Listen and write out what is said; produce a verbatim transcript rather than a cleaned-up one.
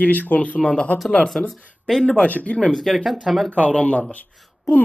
Giriş konusundan da hatırlarsanız belli başlı bilmemiz gereken temel kavramlar var.